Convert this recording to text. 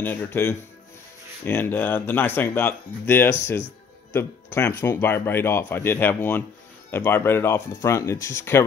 Minute or two. And the nice thing about this is the clamps won't vibrate off. I did have one that vibrated off in the front, and it just covered.